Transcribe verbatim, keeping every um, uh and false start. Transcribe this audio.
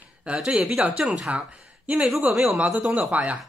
呃，这也比较正常，因为如果没有毛泽东的话呀。